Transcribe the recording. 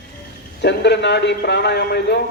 ಚಂದ್ರನಾಡಿ ಪ್ರಾಣಾಯಾಮ ಇದು.